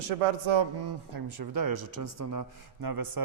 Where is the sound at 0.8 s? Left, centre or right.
Right.